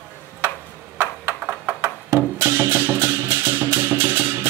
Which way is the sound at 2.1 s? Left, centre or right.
Right.